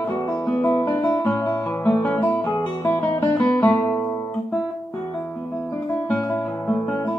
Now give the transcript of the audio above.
(no speech)